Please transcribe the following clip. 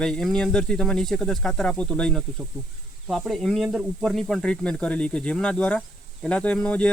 ભાઈ એમની અંદરથી તમે નીચે કદાચ ખાતર આપો તો લઈ નહોતું શકતું. તો આપણે એમની અંદર ઉપરની પણ ટ્રીટમેન્ટ કરેલી કે જેમના દ્વારા પહેલાં તો એમનો જે